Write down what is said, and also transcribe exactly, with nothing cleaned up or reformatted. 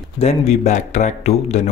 Then we backtrack to the